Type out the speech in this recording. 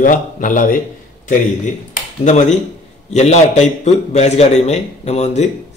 நல்லாவே தெரியுது. இந்த மாதிரி எல்லா டைப்பு பேட்ச் கார்டையுமே நம்ம வந்து